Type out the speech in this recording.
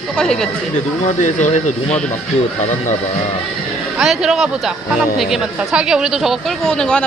똑같이 생겼지? 근데 노마드에서 해서 노마드 마크 달았나봐. 안에 들어가 보자. 사람 되게 많다. 자기야, 우리도 저거 끌고 오는 거 하나.